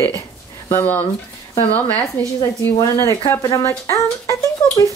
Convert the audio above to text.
My mom asked me, she's like, do you want another cup? And I'm like, I think we'll be